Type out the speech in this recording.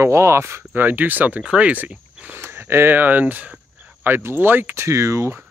Off and I do something crazy. And I'd like to